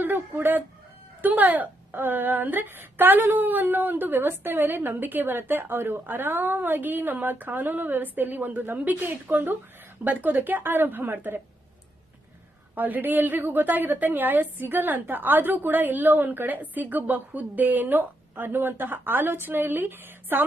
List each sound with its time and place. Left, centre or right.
0.0 s speech: right
12.7 s speech: right